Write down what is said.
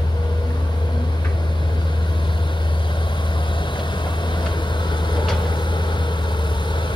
(no speech)